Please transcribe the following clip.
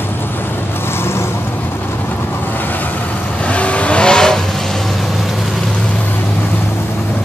(no speech)